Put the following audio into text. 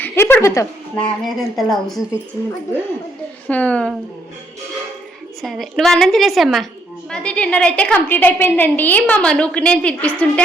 ఇప్పుడు పోతావు. నా మీద ఎంత లవ్ చూపించింది. సరే, నువ్వు అన్నం తినేసమ్మా. మాది డిన్నర్ అయితే కంప్లీట్ అయిపోయిందండి. మా మనుకు నేను తినిపిస్తుంటే.